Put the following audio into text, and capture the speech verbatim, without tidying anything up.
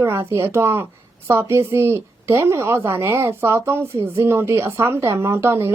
ရာစီအတွန်းစောပစ္စည်းဒဲမင်ဩဇာနဲ့စောသုံးစီဇီနွန်တီအစမ်းတန်မောင်တော့နေ။